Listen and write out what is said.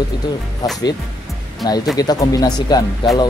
Itu fast fit. Nah, itu kita kombinasikan. Kalau